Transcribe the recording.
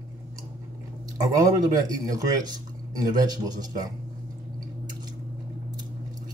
I've only really been eating the grits and the vegetables and stuff.